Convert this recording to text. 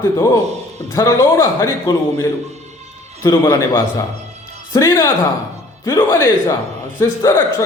తో ధరలోన హరి కొలువు మేలు. తిరుమల నివాస శ్రీనాథ తిరుమలేశ శిష్టరక్ష.